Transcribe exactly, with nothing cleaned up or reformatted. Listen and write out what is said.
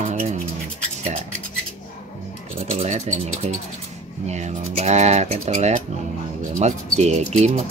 Xài cửa toilet thì nhiều khi nhà mà ba cái toilet rồi mất chìa kiếm mất.